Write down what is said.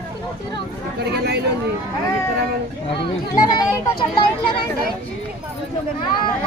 ఇక్కడికి లైన్ ఉంది. ఇట్లా రండి, కొంచెం లైన్లో రండి.